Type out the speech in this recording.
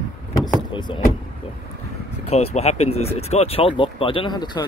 Just close that one. Because what happens is it's got a child lock, but I don't know how to turn